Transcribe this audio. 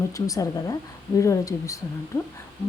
మీరు చూసారు కదా, వీడియోలో చూపిస్తున్నట్టు.